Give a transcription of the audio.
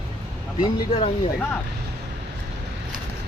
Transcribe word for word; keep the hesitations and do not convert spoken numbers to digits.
Team leader আমি। না।